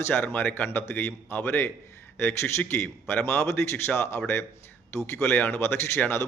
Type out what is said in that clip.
ചാരന്മാരെ കണ്ടെത്തുകയും അവരെ ശിക്ഷിക്കുകയും പരമാവധി ശിക്ഷ അവിടെ തൂക്കിക്കൊലയാണ്, വധശിക്ഷയാണ്. അത്.